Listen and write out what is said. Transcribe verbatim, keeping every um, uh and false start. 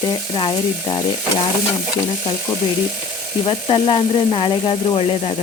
ರಾಯರಿದ್ದಾರೆ, ಯಾರೂ ನಂಬಿಕೆನ ಕಳ್ಕೊಬೇಡಿ. ಇವತ್ತಲ್ಲ ಅಂದರೆ ನಾಳೆಗಾದರೂ ಒಳ್ಳೆಯದಾಗತ್ತೆ.